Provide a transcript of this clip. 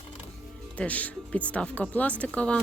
Теж підставка пластикова.